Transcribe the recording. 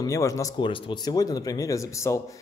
Мне важна скорость. Вот сегодня, например, я записал